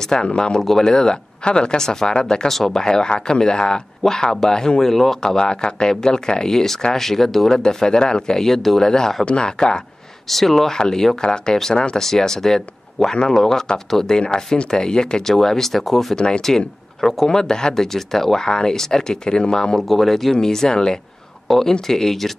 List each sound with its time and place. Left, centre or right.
0.0 s speech: centre
2.5 s speech: centre
2.8 s speech: centre
8.5 s speech: centre
10.2 s speech: centre; by 12.0 s left
12.0 s speech: centre
14.1 s speech: centre
16.2 s speech: centre
19.8 s speech: centre